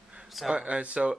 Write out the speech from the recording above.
So. All right, so.